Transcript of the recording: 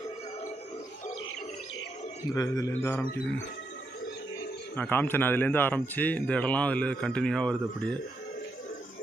இந்த இதுலேருந்து ஆரம்பிக்குதுங்க. நான் காமிச்சேன், அதுலேருந்து ஆரம்பித்து இந்த இடம்லாம் அதில் கண்டினியூவாக வருது அப்படியே.